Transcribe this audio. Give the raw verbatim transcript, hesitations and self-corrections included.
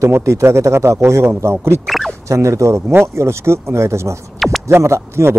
と思っていただけた方は高評価のボタンをクリック、チャンネル登録もよろしくお願いいたします。じゃあまた次の動画。